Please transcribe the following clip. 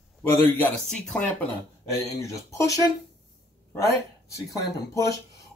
Whether you got a C-clamp and you're just pushing, right? C-clamp and push.